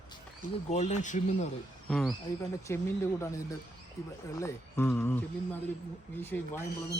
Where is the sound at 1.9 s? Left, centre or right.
Centre.